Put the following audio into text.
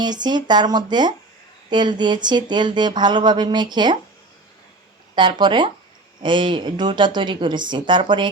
নিয়েছি, তার মধ্যে তেল দিয়েছি, তেল দিয়ে ভালোভাবে মেখে তারপরে এই ডোটা তৈরি করেছি। তারপরে।